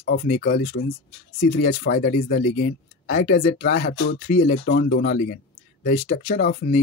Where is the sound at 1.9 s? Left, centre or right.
Left.